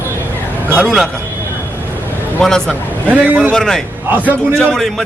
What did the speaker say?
घालू नका. तुम्हाला सांगतो, हे बरोबर नाही. असं कुणी तुमच्यामुळे हिंमत.